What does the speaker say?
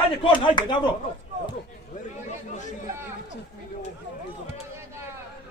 Ajde, Korn, ajde, dobro. Gledaj, uvek imaš ili Čupu ili ovog.